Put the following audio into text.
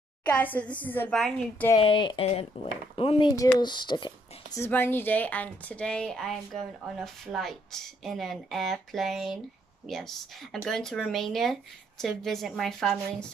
Guys, so this is a brand new day, and wait, let me just, okay. This is a brand new day, and today I am going on a flight in an airplane. Yes, I'm going to Romania to visit my family.